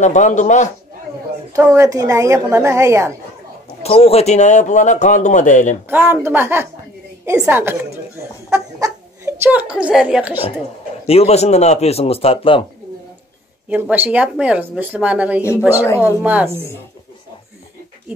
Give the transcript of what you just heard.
Banduma. Tavuk etiyle yapılana heyal. Tavuk etiyle yapılana kanduma diyelim. Kandıma ha. İnsan çok güzel yakıştı. Yılbaşında ne yapıyorsunuz tatlım? Yılbaşı yapmıyoruz. Müslümanların yılbaşı olmaz.